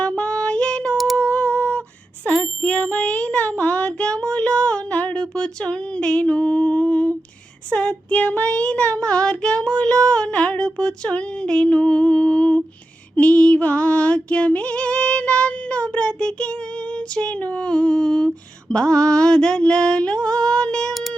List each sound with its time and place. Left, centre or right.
0.0 s female singing: centre
0.9 s humming: centre
1.2 s a sound: centre
2.3 s a sound: centre
2.6 s child singing: centre
13.1 s female singing: left
18.7 s child singing: centre